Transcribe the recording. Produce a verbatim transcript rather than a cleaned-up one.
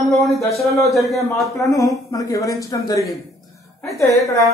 లోని దశలలో జరిగే మార్పులను మనకి వివరించడం జరిగింది. అయితే ఇక్కడ.